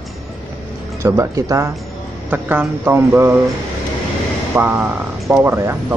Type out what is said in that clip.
Coba kita tekan tombol power ya.